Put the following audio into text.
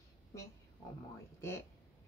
ね、思い出。